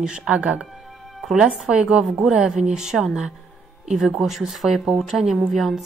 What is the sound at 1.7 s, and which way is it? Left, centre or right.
A woman's voice, right.